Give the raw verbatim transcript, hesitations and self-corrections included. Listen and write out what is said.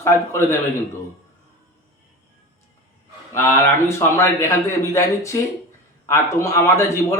করে দেবে কিন্তু। আর আমি সম্রাট এখান থেকে বিদায় নিচ্ছি। আর তোমা আমাদের জীবন।